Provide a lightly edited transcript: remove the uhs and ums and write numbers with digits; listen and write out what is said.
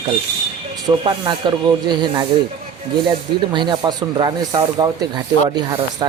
सोपान नाकरगोजे हे नागरिक गेल्या 1.5 महिन्यापासून राणी सावरगाव ते घाटेवाडी हा रस्ता.